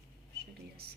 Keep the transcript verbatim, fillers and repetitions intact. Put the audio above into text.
Şöyle.